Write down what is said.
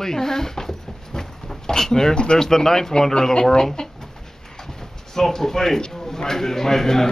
There's the ninth wonder of the world. Self-proclaimed. Might have been.